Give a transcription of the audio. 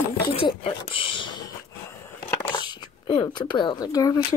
Get it out. I have to put all the garbage.